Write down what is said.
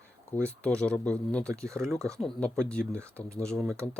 Колись теж робив на таких релюках, ну, на подібних, там з ножовими контактами.